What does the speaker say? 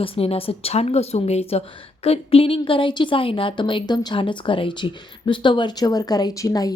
घसणीने असं छान घसून घ्यायचं. क्लिनिंग करायचीच आहे ना, तर मग एकदम छानच करायची, नुसतं वरचेवर करायची नाही.